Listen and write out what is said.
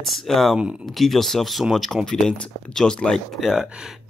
Give yourself so much confidence, just like